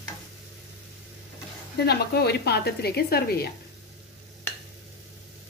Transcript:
ഇത് നമുക്ക് ഒരു പാത്രത്തിലേക്ക് സെർവ് ചെയ്യാം.